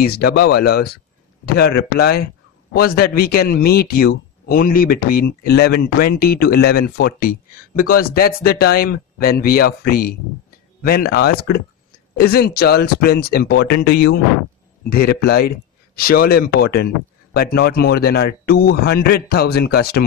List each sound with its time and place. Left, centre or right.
0.0 s a man's voice: left